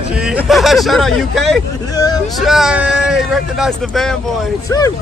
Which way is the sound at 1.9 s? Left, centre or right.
Centre.